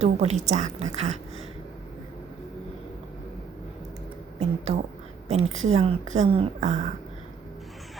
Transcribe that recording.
ตู้บริจาคนะคะ เป็นโต๊ะเป็นเครื่อง